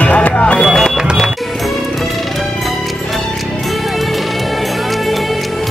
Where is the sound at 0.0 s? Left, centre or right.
Left.